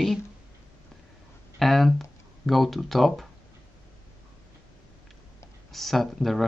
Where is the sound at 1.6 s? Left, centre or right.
Centre.